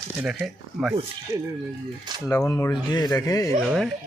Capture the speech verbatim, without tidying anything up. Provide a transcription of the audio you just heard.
এটাকে মাখি লবণ মরিচ দিয়ে এটাকে এইভাবে।